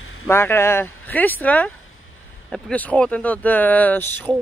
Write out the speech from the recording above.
Maar gisteren heb ik dus gehoord dat de school.